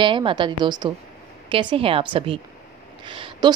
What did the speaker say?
जय माता दी दोस्तों, कैसे हैं आप सभी? दोस्तों।